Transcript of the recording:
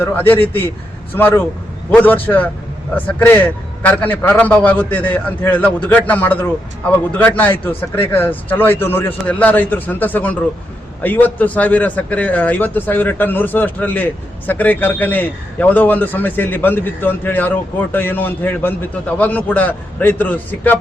ಅದೇ ರೀತಿ ಸುಮಾರು ಹೋದ ವರ್ಷ ಸಕ್ಕರೆ ಕಾರ್ಖಾನೆ ಪ್ರಾರಂಭವಾಗುತ್ತಿದೆ ಅಂತ ಹೇಳೆಲ್ಲ ಉದ್ಘಾಟನೆ ಮಾಡಿದ್ರು. ಅವಾಗ ಉದ್ಘಾಟನೆ ಆಯಿತು, ಸಕ್ಕರೆ ಚಲೋ ಆಯಿತು ನುರಿಸೋದು, ಎಲ್ಲ ರೈತರು ಸಂತಸಗೊಂಡ್ರು. 50,000 ಸಕ್ಕರೆ, 50,000 ಟನ್ ನುರಿಸುವಷ್ಟರಲ್ಲಿ ಸಕ್ಕರೆ ಕಾರ್ಖಾನೆ ಯಾವುದೋ ಒಂದು ಸಮಸ್ಯೆಯಲ್ಲಿ ಬಂದು ಬಿತ್ತು ಅಂತ ಹೇಳಿ, ಯಾರೋ ಕೋರ್ಟ್ ಏನು ಅಂತ ಹೇಳಿ ಬಂದು ಬಿತ್ತು ಅಂತ ಅವಾಗಲೂ ಕೂಡ ರೈತರು.